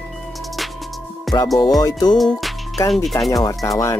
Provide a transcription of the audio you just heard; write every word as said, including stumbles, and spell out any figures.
Prabowo itu kan ditanya wartawan.